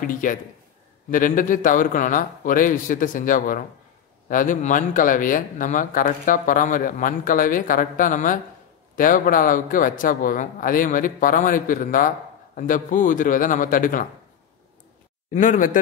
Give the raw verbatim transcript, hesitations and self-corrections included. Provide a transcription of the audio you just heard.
பிடிக்காது. இந்த ரெண்டுத்தையும் தவிர்க்கணும்னா ஒரே விஷயத்த செஞ்சால் போதும். அதாவது மண் கலவையை நம்ம கரெக்டாக பராமரி மண் கலவையை கரெக்டாக நம்ம தேவைப்படாத அளவுக்கு வச்சா போதும். அதே மாதிரி பராமரிப்பு இருந்தால் அந்த பூ உதிர்வதை நம்ம தடுக்கலாம். இன்னொரு மெத்தட்.